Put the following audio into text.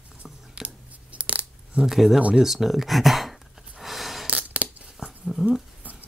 Okay, that one is snug.